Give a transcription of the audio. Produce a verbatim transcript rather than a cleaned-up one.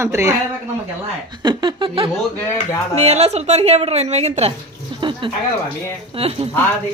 ಅಂತ್ರಿ. ಹೇಳ್ಬೇಕು ನಮಗೆಲ್ಲ, ನೀ ಹೋಗ ಬ್ಯಾಡ. ನೀ ಎಲ್ಲ ಸುಲ್ತಾನ್ ಹೇಳ್ಬಿಡ್ರಿ ಇನ್ ಮ್ಯಾಗಿಂತ್ರ. ಆಗಲ್ಲ ಮಾಮಿ. ಆದ.